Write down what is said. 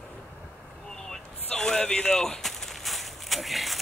Oh, it's so heavy though. Okay.